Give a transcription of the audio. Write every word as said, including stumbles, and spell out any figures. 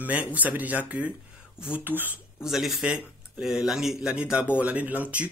Mais vous savez déjà que vous tous, vous allez faire l'année l'année d'abord, l'année de langue turque.